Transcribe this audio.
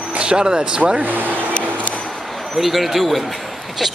Shot of that sweater? What are you going to do with me? Just